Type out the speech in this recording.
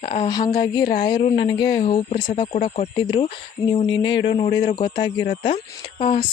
ಹಾಗಾಗಿ ರಾಯರು ನನಗೆ ಹೂವು ಪ್ರಸಾದ ಕೂಡ ಕೊಟ್ಟಿದ್ದರು. ನೀವು ನಿನ್ನೆ ವಿಡಿಯೋ ನೋಡಿದ್ರೆ ಗೊತ್ತಾಗಿರತ್ತೆ.